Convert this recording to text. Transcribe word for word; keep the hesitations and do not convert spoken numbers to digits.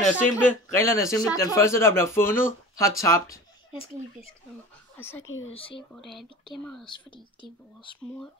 Er simple. Reglerne er simple. Den første, der bliver fundet, har tabt. Jeg skal lige viske noget. Og så kan vi jo se, hvor det er, vi gemmer os, fordi det er vores mor.